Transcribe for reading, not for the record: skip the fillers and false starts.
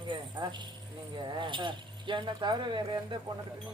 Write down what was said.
நீங்க என்ன தவிர வேற எந்த பொண்ணுக்கிட்ட.